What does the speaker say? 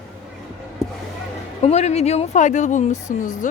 Umarım videomu faydalı bulmuşsunuzdur.